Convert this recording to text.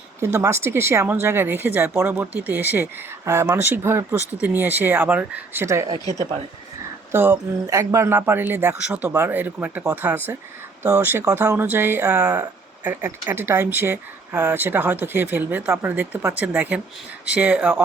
কিন্তু মাছটিকে সে এমন জায়গায় রেখে যায়, পরবর্তীতে এসে মানসিকভাবে প্রস্তুতি নিয়ে সে আবার সেটা খেতে পারে। তো একবার না পারিলে দেখো শতবার, এরকম একটা কথা আছে। তো সে কথা অনুযায়ী at a time সে সেটা হয়তো খেয়ে ফেলবে। তো আপনারা দেখতে পাচ্ছেন, দেখেন সে।